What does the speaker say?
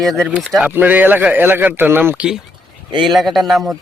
পেঁয়াজের বীজটা। আপনার এই এলাকাটার নাম কি? এই এলাকাটার নাম হচ্ছে।